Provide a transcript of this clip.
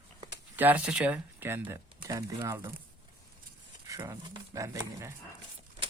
Gerçek ev kendimi aldım. Şu an ben de yine.